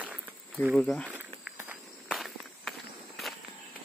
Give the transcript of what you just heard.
हे बघा.